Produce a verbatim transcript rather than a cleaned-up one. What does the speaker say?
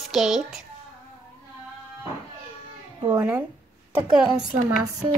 Скейт. Вон он. Такой он сломался.